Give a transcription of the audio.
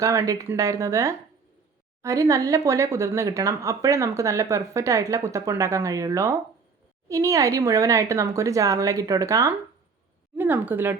വേണ്ടിയിട്ടുണ്ടായിരുന്നത്. അരി നല്ല പോലെ കുതിർന്ന് കിട്ടണം, അപ്പോഴേ നമുക്ക് നല്ല പെർഫെക്റ്റ് ആയിട്ടുള്ള കുത്തപ്പം ഉണ്ടാക്കാൻ കഴിയുള്ളൂ. ഇനി അരി മുഴുവനായിട്ട് നമുക്കൊരു ജാറിലേക്ക് ഇട്ട് കൊടുക്കാം. ഇനി നമുക്കിതിലോട്ട്